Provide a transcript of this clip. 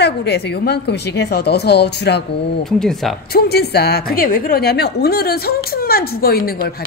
해서 요만큼씩 해서 넣어서 주라고. 총진싹. 총진싹. 그게 왜 그러냐면 오늘은 성충만 죽어 있는 걸.